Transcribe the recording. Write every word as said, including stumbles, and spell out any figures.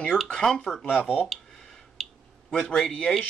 Your comfort level with radiation.